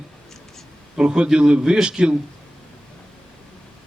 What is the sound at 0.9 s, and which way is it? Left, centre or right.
A man's voice, right.